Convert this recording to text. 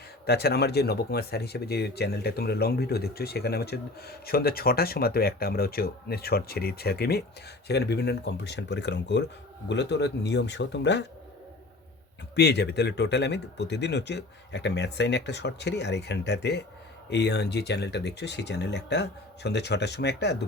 তাছাড়া আমার যে নবকুমার স্যার হিসেবে যে চ্যানেলটা তোমরা লং ভিডিও দেখছো, সেখানে হচ্ছে সন্ধ্যা 6টার সময়তেও একটা আমরা হচ্ছে শর্ট ছেড়ে থাকি আমি। সেখানে বিভিন্ন কম্পিটিশন পরীক্ষার অঙ্কগুলো তোরা নিয়ম সহ তোমরা পেয়ে যাবে। তাহলে টোটাল আমি প্রতিদিন হচ্ছে একটা ম্যাথ সাইন একটা শর্ট ছেড়ি, আর এখানটাতে এই যে চ্যানেলটা দেখছো সেই চ্যানেলে একটা সন্ধ্যা 6টার সময় একটা।